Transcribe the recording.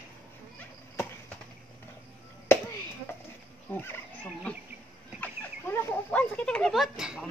Oh, sama na. Wala ko upuan, sakit ang lubot.